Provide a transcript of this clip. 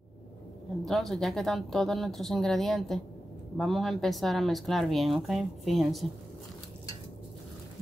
Entonces, ya que están todos nuestros ingredientes, vamos a empezar a mezclar bien, ¿ok? Fíjense.